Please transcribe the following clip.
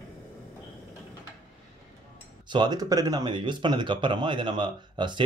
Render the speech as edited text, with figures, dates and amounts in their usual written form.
so அதுக்கு பிறகு நம்ம இதை யூஸ் பண்ணதுக்கு அப்புறமா இதை நம்ம